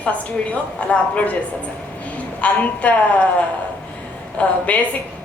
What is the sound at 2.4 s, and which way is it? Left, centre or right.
Speech, left.